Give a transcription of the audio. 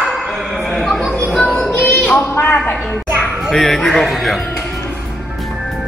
거북이, 거북이. 엄마가 여기 애기 거북이야.